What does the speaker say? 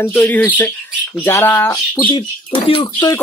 তৈরি হয়েছে, যারা প্রতিনিয়তই।